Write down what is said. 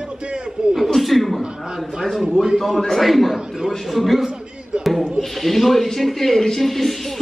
Não é possível, mano. Caralho, faz um gol e toma dessa aí, mano. Trouxa. Subiu. Ele tinha que ter.